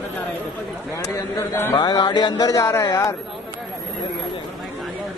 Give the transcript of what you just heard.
भाई गाड़ी अंदर जा रहा है यार।